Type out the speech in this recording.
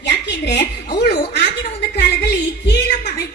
ಯಾಕೆಂದ್ರೆ ಅವಳು ಆಗಿನ ಒಂದು ಕಾಲದಲ್ಲಿ ಕೀಳ.